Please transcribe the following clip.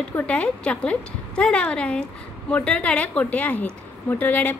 कुठे आहेत? चॉकलेट झाडावर आहेत. मोटरगाड्या कोठे आहेत? मोटरगाड्या.